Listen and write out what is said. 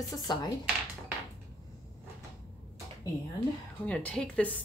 This aside, and we're going to take this